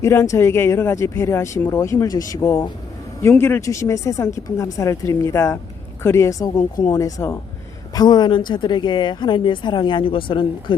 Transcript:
이러한 저에게 여러 가지 배려하심으로 힘을 주시고 용기를 주심에 세상 깊은 감사를 드립니다. 거리에서 혹은 공원에서 방황하는 저들에게 하나님의 사랑이 아니고서는 그